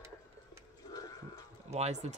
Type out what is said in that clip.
Why is the